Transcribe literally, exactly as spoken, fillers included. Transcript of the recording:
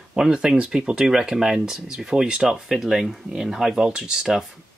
One of the things people do recommend is before you start fiddling in high voltage stuff,